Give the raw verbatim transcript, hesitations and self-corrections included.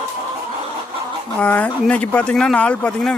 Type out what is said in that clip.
இன்றைக்கி பார்த்தீங்கன்னா நாள் பார்த்தீங்கன்னா.